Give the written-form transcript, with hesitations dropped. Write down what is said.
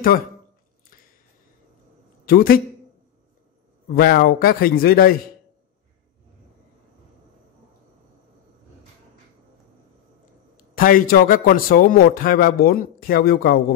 Thôi. Chú thích vào các hình dưới đây. Thay cho các con số 1, 2, 3, 4 theo yêu cầu của.